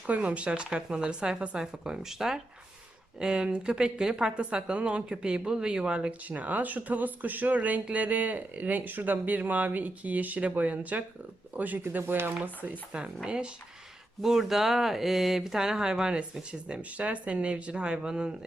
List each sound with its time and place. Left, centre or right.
0.1 s speech: right
13.2 s speech: centre
14.2 s speech: centre